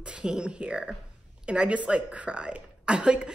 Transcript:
Team here. And I just like cried. I like